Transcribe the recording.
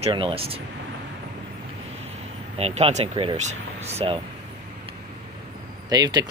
Journalists and content creators. So they've